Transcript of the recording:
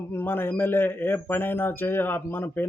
మన ఎమ్మెల్యే ఏ పనైనా మన.